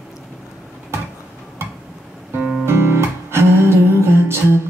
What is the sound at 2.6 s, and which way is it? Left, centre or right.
Music, right.